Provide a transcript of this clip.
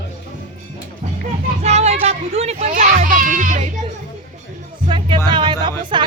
जावाई बापू, दोन्ही पण जावाई बापू इकडे इथं. संख्या जावाई बापू.